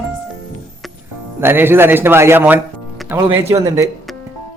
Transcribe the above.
ധനേഷ്, ധനേഷിന്റെ ഭാര്യ, മോൻ. നമ്മൾ ഉമേച്ചി വന്നിട്ടുണ്ട്.